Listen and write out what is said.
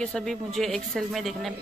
ये सभी मुझे एक्सेल में देखने।